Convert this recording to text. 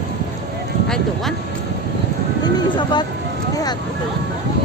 I don't want. Ini sobat, lihat itu.